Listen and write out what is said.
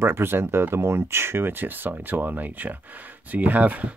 represent the more intuitive side to our nature. So you have